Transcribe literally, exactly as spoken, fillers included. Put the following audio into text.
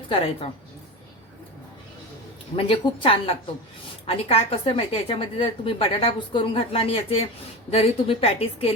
करायचा, म्हणजे खूप छान लागतो. आणि काय कसं माहिती, याच्यामध्ये जर तुम्ही बटाटा कुस्करून घातला आणि याचे जरी तुम्ही पॅटीस केले.